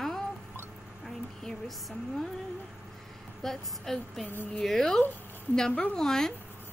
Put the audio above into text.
I'm here with someone. Let's open you. Number one.